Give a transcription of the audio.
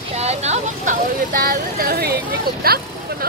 Trời, nó bất tội người ta, nó cho hiền như cục đất. Nó.